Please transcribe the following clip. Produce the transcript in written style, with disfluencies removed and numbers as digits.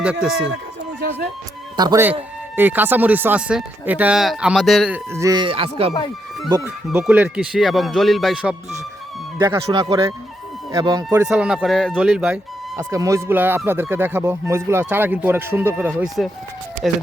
দেখতেছি। তারপরে এই কাঁচামরিচও আছে। এটা আমাদের যে আজকে বকুলের কৃষি এবং জলিল ভাই সব দেখাশোনা করে এবং পরিচালনা করে জলিল ভাই। আজকে মরিচগুলো আপনাদেরকে দেখাবো। মরিচগুলো চারা কিন্তু অনেক সুন্দর করে হয়েছে। এই যে।